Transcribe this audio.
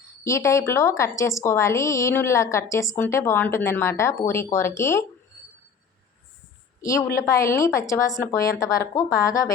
ఈ టైప్లో కట్ చేసుకోవాలి. ఈనుల్లా కట్ చేసుకుంటే బాగుంటుంది అనమాట పూరీ కూరకి. ఈ ఉల్లిపాయల్ని పచ్చివాసన పోయేంత వరకు బాగా.